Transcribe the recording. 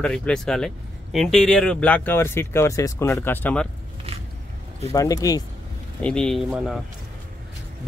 Replace కాలే. Interior black cover, seat covers వేసుకున్నాడు customer. ఈ బండికి ఇది మన.